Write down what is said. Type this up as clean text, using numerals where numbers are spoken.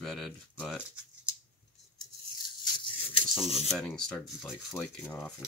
Bedded, but some of the bedding started like flaking off and